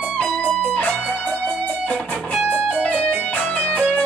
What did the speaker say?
(no speech)